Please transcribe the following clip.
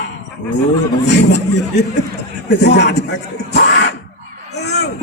โอ้ย เป็นตาย้านคัก